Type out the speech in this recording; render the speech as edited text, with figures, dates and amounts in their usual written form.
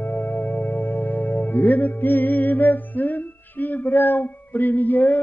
În tine sunt și vreau prin